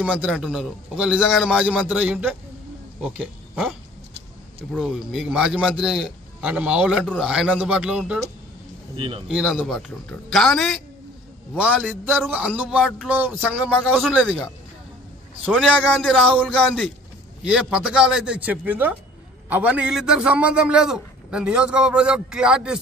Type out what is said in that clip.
మంత్రి అంటున్నారు. ఒకవేళ నిజంగానే మాజీ మంత్రి అయ్యి ఉంటే ఓకే. ఇప్పుడు మీకు మాజీ మంత్రి అంటే మా వాళ్ళు అంటారు, ఆయన అందుబాటులో ఉంటాడు, ఈయన అందుబాటులో ఉంటాడు. కానీ వాళ్ళిద్దరు అందుబాటులో సంఘం మాకు అవసరం లేదు. ఇక సోనియా గాంధీ, రాహుల్ గాంధీ ఏ పథకాలు అయితే చెప్పిందో అవన్నీ వీళ్ళిద్దరికి సంబంధం లేదు. నేను నియోజకవర్గ ప్రజలకు క్లారిటీ.